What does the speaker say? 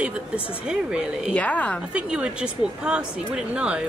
That this is here, really. Yeah. I think you would just walk past it, you wouldn't know.